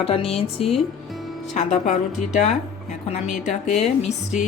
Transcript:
নিয়েছি সাদা পাউরুটিটা। এখন আমি এটাকে মিশ্রি।